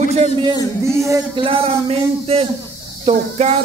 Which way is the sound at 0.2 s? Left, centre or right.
Centre.